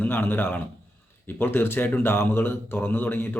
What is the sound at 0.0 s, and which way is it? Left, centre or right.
Speech, left.